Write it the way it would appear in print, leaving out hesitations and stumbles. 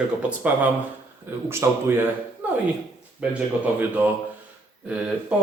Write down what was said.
Go podspawam, ukształtuję, no i będzie gotowy do.